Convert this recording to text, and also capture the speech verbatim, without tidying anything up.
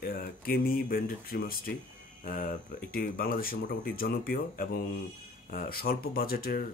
কেমি branded ট্রিমার্সটি একটি বাংলাদেশে মোটামুটি জনপ্রিয় এবং স্বল্প বাজেটের।